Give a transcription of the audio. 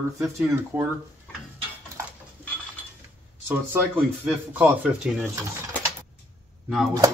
15 and a quarter. So it's cycling, call it 15 inches. Now with